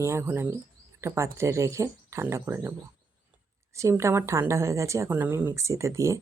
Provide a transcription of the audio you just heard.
নিয়ে এখন আমি একটা পাত্রে রেখে ঠান্ডা করে নেব। সিমটা আমার ঠান্ডা হয়ে গেছে, এখন আমি মিক্সিতে দিয়ে।